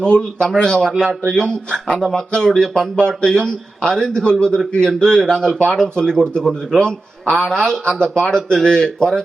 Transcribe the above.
நூல் தமிழக வரலாற்றையும் அந்த மக்களுடைய பண்பாட்டையும் அறிந்து கொள்வதற்கு என்று நாங்கள் பாடம் சொல்லிக் கொடுத்து கொண்டிருக்கிறோம். ஆனால் அந்த பாடத்திலே வர